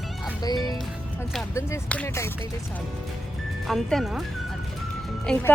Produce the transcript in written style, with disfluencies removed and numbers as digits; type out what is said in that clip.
అబ్బాయి కొంచెం అర్థం చేసుకునే టైప్ అయితే చాలు. అంతేనా? అంతే. ఇంకా?